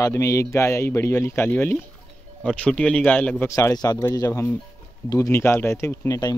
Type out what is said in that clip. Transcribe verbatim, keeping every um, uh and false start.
बाद में एक गाय आई, बड़ी वाली, काली वाली, और छोटी वाली गाय लगभग साढ़े सात बजे जब हम दूध निकाल रहे थे उतने टाइम।